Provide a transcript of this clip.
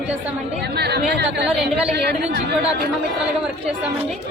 చేస్తామండి. మేము గతంలో 2007 నుంచి కూడా బీమా మిత్రాలుగా వర్క్ చేస్తామండి.